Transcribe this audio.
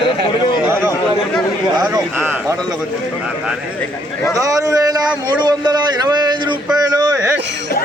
16,325 రూపాయలు.